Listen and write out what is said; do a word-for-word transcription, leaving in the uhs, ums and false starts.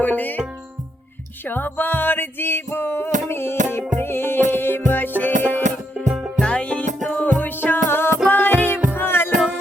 বলি, সবার জীবনে প্রেম আসে, তাই তো সবাই ভালো।